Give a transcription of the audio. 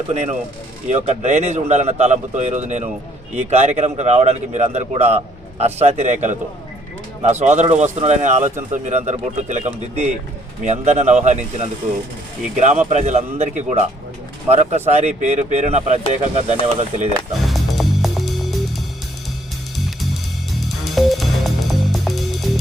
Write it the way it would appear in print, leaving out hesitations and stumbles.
నేను ఈ యొక్క డ్రైనేజ్ ఉండాలన్న తలంపుతో ఈరోజు నేను ఈ కార్యక్రమంకి రావడానికి మీరందరూ కూడా హర్షాతిరేకలతో నా సోదరుడు వస్తున్నాడనే ఆలోచనతో మీరందరూ బొట్టు తిలకం దిద్ది మీ అందరిని ఆహ్వానించినందుకు ఈ గ్రామ ప్రజలందరికీ కూడా మరొకసారి పేరు పేరున ప్రత్యేకంగా ధన్యవాదాలు తెలియజేస్తాము.